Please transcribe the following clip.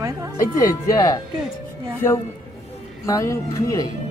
I did, yeah. Good, yeah. So, Marion Creeley.